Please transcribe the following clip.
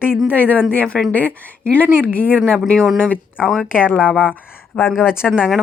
இந்த இது வந்து என் ஃப்ரெண்டு இளநீர் கீர்னு அப்படி ஒன்று அவங்க கேரளாவா அங்கே வச்சுருந்தாங்கன்னு.